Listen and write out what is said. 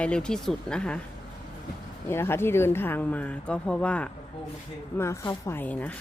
เร็วที่สุดนะคะ นี่นะคะที่เดินทางมาก็เพราะว่า มาเข้าไฟนะคะ